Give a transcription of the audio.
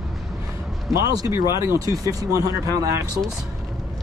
Model's gonna be riding on two 5,100 pound axles.